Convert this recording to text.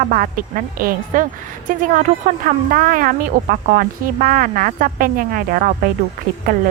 บาติกนั่นเอง ซึ่งจริงๆเราทุกคนทำได้นะมีอุปกรณ์ที่บ้านนะ จะเป็นยังไงเดี๋ยวเราไปดูคลิปกันเลย